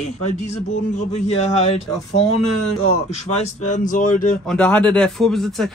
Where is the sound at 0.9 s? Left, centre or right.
Left.